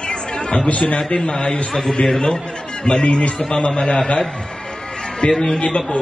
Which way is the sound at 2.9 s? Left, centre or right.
Left.